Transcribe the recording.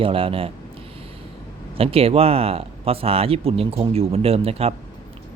ยวแล้วนะ สังเกตว่าภาษาญี่ปุ่นยังคงอยู่เหมือนเดิมนะครับ